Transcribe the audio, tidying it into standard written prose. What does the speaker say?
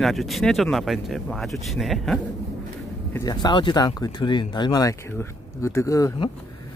아주 친해졌나봐 이제. 뭐 아주 친해. 어? 이제 싸우지도 않고 둘이 얼마나 이렇게 으득. 어?